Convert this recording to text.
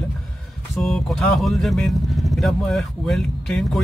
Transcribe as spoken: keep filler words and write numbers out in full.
চ' কথা হ'ল যে মেইন এতিয়া মই ৱেল ট্ৰেইন কৰি।